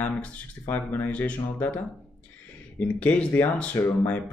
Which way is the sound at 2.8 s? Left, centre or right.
Centre.